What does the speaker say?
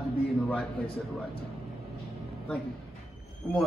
To be in the right place at the right time. Thank you. Good morning.